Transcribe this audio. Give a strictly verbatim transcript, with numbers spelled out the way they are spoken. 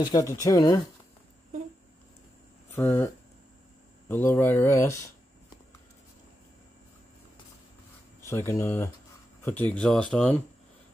It's got the tuner for the Lowrider S, so I can uh, put the exhaust on.